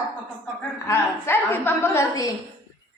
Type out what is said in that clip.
पप्पा पप्पा करते. हा, सारखी पप्पा करते.